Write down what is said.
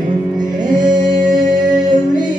ಒಂದೇ.